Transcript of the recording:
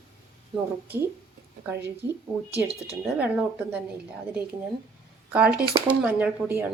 നുറുക്കി കഴുകി ഊറ്റിയെടുത്തിട്ടുണ്ട്. വെള്ളം ഒട്ടും തന്നെ ഇല്ല. അതിലേക്ക് ഞാൻ 1/4 ടീസ്പൂൺ മഞ്ഞൾപ്പൊടിയാണ്.